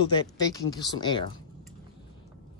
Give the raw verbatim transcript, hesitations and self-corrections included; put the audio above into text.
So that they can get some air.